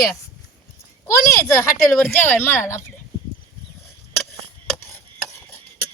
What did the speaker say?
कोण यायचं हॉटेलवर जेवाय म्हणाला आपल्या.